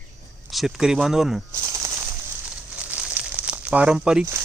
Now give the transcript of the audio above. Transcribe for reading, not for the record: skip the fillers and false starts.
शेतकरी बांधवांनो, पारंपरिक.